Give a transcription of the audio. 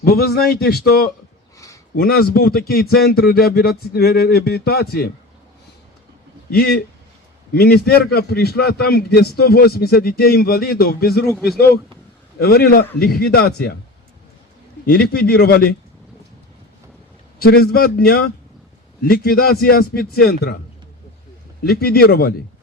Бо ви знаєте, що у нас був такий центр реабілітації, і міністерка прийшла там, где 180 детей инвалидов, без рук, без ног, говорила: "Ликвидация". И ликвидировали. Через 2 дня ликвидация спеццентра. Ликвидировали.